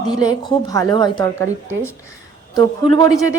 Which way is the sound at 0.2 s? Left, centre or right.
Centre.